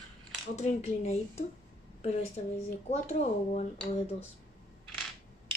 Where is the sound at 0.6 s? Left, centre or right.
Left.